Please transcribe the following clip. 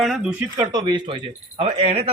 દૂષિત કરતો વેસ્ટ હોય છે. હવે એને.